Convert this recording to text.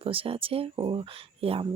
বসে আছে, ও এই আম।